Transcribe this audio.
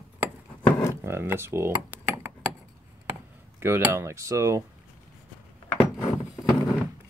And this will go down like so.